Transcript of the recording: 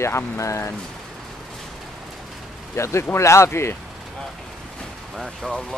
عمان. يعطيكم العافية. ما شاء الله.